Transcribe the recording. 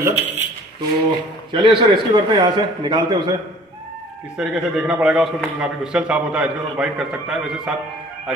तो चलिए उसे रेस्क्यू करते हैं, यहाँ से निकालते हैं उसे। किस तरीके से देखना पड़ेगा उसको, क्योंकि काफ़ी गुस्सैल सांप होता है अजगर और बाइट कर सकता है। वैसे सांप।